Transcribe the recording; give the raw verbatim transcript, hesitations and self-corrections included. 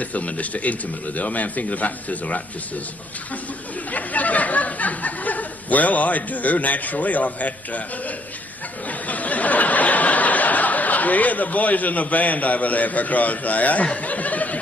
The film industry intimately, though. I mean, I'm thinking of actors or actresses. Well, I do, naturally. I've had... Uh... You hear the boys in the band over there, for Christ's sake, eh?